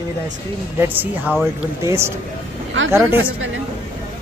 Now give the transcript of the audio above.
With ice cream, let's see how it will taste. करो test.